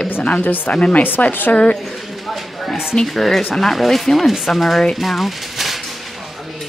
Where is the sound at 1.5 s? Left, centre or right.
Left.